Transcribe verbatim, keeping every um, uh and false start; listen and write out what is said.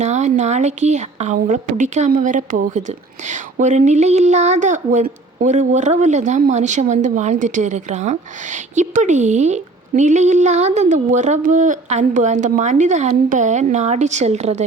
நாளைக்கு அவங்கள பிடிக்காம வேற போகுது. ஒரு நிலையில்லாத ஒரு உறவில் தான் மனுஷன் வந்து வாழ்ந்துட்டு இருக்கிறான். இப்படி நிலையில்லாத அந்த உறவு, அன்பு, அந்த மனித அன்பை நாடி செல்கிறத.